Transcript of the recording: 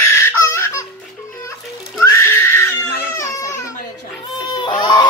Give him a chance. Give him a chance.